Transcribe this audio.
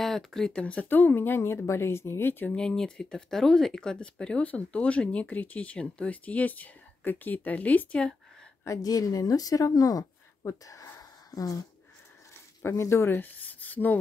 Открытым. Зато у меня нет болезней. Видите, у меня нет фитофтороза, и кладоспориоз он тоже не критичен. То есть есть какие-то листья отдельные, но все равно вот помидоры с